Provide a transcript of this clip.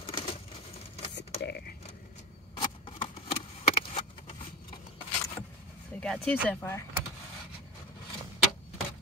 Sit there. So we got two so far.